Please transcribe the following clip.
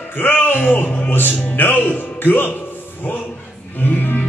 Girl was no good for me.